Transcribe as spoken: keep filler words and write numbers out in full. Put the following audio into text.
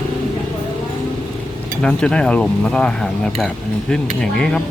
นั้นจะได้อารมณ์แล้วก็อาหารในแบบอย่างเช่นอย่างนี้ครับ